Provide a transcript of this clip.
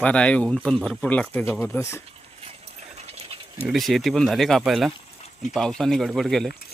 फार आहे, ऊन पण भरपूर लागतंय जबरदस्त. इकडे शेती पण झाली कापायला, पण पावसाने गडबड केले.